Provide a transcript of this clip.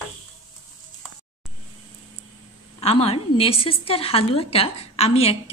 আমার নেসেস্তার হালুয়াটা আমি একটা